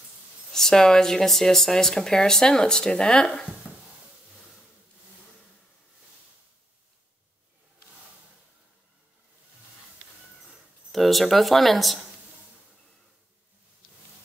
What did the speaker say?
So as you can see, a size comparison, let's do that. Those are both lemons.